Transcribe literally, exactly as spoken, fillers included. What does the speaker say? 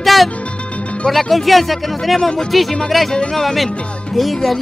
Por la confianza que nos tenemos, muchísimas gracias de nuevamente.